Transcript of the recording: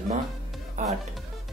8।